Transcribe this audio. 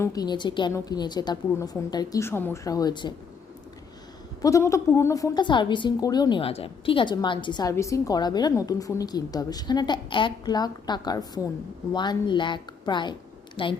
কিনেছে, কেন কিনেছে, তার পুরনো ফোনটার কী সমস্যা হয়েছে। প্রথমত পুরনো ফোনটা সার্ভিসিং করেও নেওয়া যায়, ঠিক আছে, মানছি সার্ভিসিং করাবে না, নতুন ফোনই কিনতে হবে। সেখানে একটা 1 লাখ টাকার ফোন, 1 লাখ প্রায়।